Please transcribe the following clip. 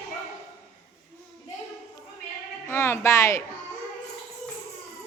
ಹಾಂ, ಬಾಯ್.